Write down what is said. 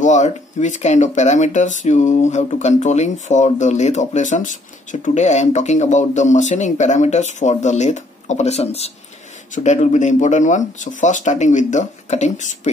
Which kind of parameters you have to controlling for the lathe operations. So today I am talking about the machining parameters for the lathe operations. So that will be the important one. So first starting with the cutting speed.